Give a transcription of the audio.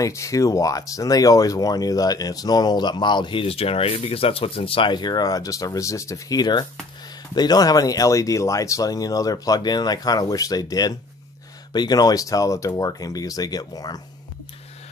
22 watts. And they always warn you that it's normal that mild heat is generated because that's what's inside here, just a resistive heater. They don't have any LED lights letting you know they're plugged in, and I kind of wish they did. But you can always tell that they're working because they get warm.